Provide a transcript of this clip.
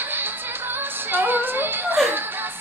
Oh.